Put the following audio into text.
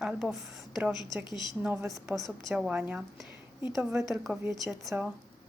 Albo wdrożyć jakiś nowy sposób działania. I to Wy tylko wiecie, co.